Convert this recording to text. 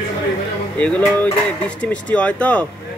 এগুলো ওই যে বৃষ্টি মিষ্টি হয় তো।